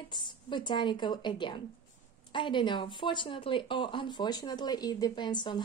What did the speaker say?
It's botanical again. I don't know, fortunately or unfortunately, it depends on